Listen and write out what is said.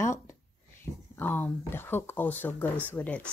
Out. The hook also goes with it.